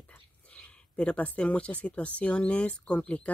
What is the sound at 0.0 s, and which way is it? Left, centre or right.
Speech, left.